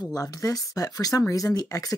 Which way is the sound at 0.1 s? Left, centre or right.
Left.